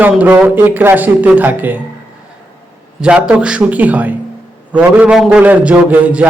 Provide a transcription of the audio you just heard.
চন্দ্র এক রাশিতে থাকে, জাতক সুখী হয়। রবি মঙ্গলের যোগে।